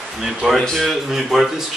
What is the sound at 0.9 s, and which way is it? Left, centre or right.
Speech, centre.